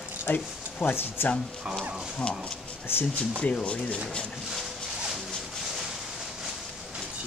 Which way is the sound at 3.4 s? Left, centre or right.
Left.